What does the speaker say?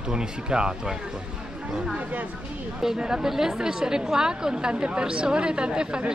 Unificato, ecco. Bene, la bellezza è essere qua con tante persone, tante famiglie.